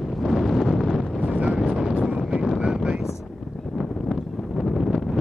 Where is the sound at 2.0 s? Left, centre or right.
Right.